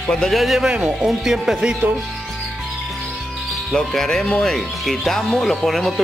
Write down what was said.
Cuando ya llevemos un tiempecito, lo que haremos es quitamos, lo ponemos todo.